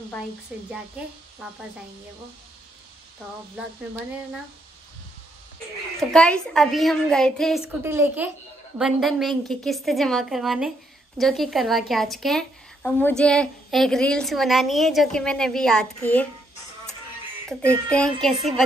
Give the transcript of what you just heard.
Bike से जाके वापस आएंगे वो, तो ब्लॉग में बने रहना। तो गाइस अभी हम गए थे स्कूटी लेके बंधन बैंक की किस्त जमा करवाने, जो कि करवा के आ चुके हैं। अब मुझे एक रील्स बनानी है जो कि मैंने अभी याद की है, तो देखते हैं कैसी।